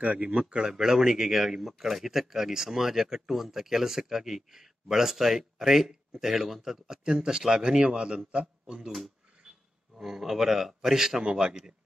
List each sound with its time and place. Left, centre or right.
0.0 s speech: right
0.6 s a man's voice: centre
9.9 s speech: centre